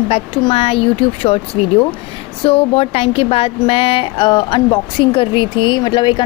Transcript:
Back to my YouTube shorts video. So बहुत time के बाद मैं अनबॉक्सिंग कर रही थी, मतलब एक।